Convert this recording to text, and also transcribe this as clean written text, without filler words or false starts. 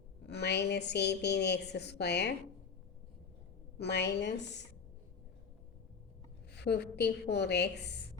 Minus 18x square minus 54x.